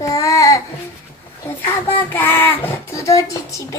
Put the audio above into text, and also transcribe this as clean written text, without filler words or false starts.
그 사과가 두더지 집에.